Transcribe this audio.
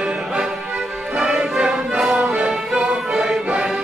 (no speech)